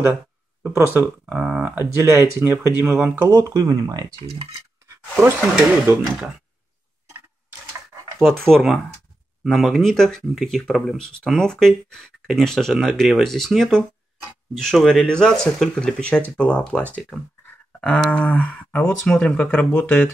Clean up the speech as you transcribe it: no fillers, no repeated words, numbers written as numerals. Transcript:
Вы просто отделяете необходимую вам колодку и вынимаете ее. Простенько и удобненько. Платформа на магнитах, никаких проблем с установкой. Конечно же, нагрева здесь нету. Дешевая реализация только для печати ПЛА пластиком. А вот смотрим, как работает.